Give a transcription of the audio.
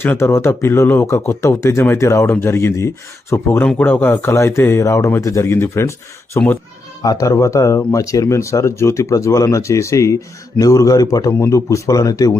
తర్వాత పిల్లల్లో ఒక కొత్త ఉత్తేజం అయితే రావడం జరిగింది. సో ప్రోగ్రామ్ కూడా ఒక కళ అయితే రావడం అయితే జరిగింది ఫ్రెండ్స్. సో ఆ తర్వాత మా చైర్మన్ సార్ జ్యోతి ప్రజ్వలన చేసి నెహ్రూ గారి పటం ముందు పుష్పాలను అయితే.